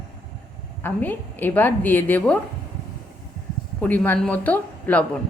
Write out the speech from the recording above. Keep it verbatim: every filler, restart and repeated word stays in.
আমি এবার দিয়ে দেব পরিমাণ মতো লবণ।